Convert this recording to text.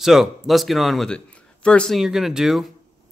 So let's get on with it. First thing you're going to do